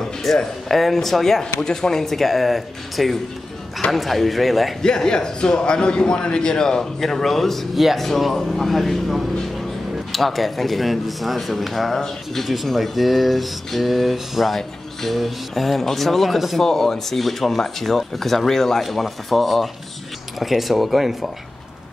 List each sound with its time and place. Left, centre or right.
0.3 s speech: centre
1.4 s speech: centre
4.8 s a man's voice: centre
16.6 s speech: centre